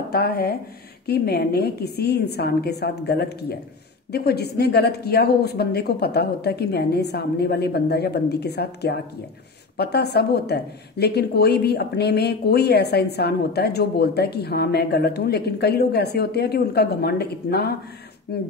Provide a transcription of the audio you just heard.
पता है कि मैंने किसी इंसान के साथ गलत किया है। देखो, जिसने गलत किया हो उस बंदे को पता होता है कि मैंने सामने वाले बंदा या बंदी के साथ क्या किया, पता सब होता है। लेकिन कोई भी अपने में कोई ऐसा इंसान होता है जो बोलता है कि हाँ मैं गलत हूँ, लेकिन कई लोग ऐसे होते हैं कि उनका घमंड इतना।